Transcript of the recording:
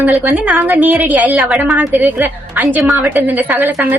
வந்து நாங்க நேரடியா எல்லா வடமாகாணத்தில் இருக்கிற 5 மாவட்டத்தின் சகல சங்க